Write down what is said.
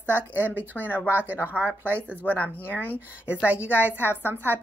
Stuck in between a rock and a hard place is what I'm hearing. It's like you guys have some type